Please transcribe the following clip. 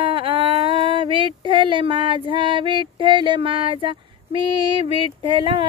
आ विठ्ठल माझा, विठ्ठल माझा, मी विठ्ठला.